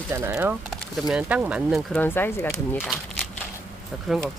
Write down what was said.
잖아요. 그러면 딱 맞는 그런 사이즈가 됩니다. 그래서 그런 걱정.